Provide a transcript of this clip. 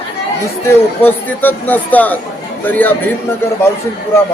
नुसते उपस्थितच नसतात, तर या भीमनगर भावसिंगपुरा.